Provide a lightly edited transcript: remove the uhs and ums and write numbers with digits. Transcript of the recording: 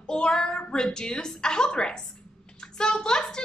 or reduce a health risk. So let's